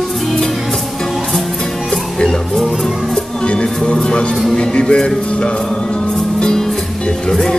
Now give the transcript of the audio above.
El amor tiene formas muy diversas que florecen.